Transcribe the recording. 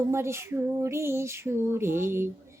তোমার সুরে সুরে।